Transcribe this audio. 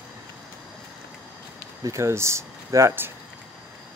Because that